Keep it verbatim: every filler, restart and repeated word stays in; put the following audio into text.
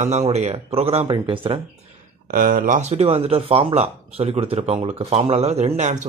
நான் தான் உங்களுடைய ப்ரோக்ராம் பண்ணி பேசுகிறேன். லாஸ்ட் வீடியோ வந்துட்டு ஒரு ஃபார்முலா சொல்லி கொடுத்துருப்பேன் உங்களுக்கு. ஃபார்முலாவில் ரெண்டு ஆன்சர்.